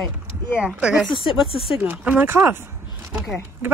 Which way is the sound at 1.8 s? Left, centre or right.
Right.